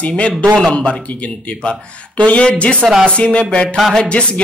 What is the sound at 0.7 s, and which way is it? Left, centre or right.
Speech, left.